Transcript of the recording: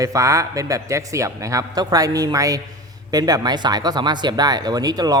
ฟ้าเป็นแบบแจ็คเสียบนะครับ ถ้าใครมีไมค์เป็นแบบไม้สายก็สามารถเสียบได้ แต่วันนี้จะลอง